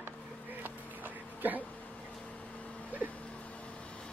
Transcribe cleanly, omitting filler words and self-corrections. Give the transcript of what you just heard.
Cắn.